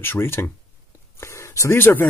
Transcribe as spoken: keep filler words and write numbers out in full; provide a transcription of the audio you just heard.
Rating. So these are very